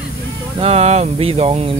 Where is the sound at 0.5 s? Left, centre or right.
Right.